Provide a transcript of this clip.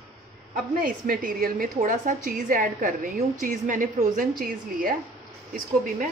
अब मैं इस मटेरियल में थोड़ा सा चीज़ ऐड कर रही हूँ। चीज़ मैंने फ्रोज़न चीज़ लिया है, इसको भी मैं